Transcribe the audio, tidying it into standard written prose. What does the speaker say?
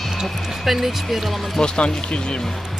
Ben de hiçbir yer alamadım. Bostancı 220.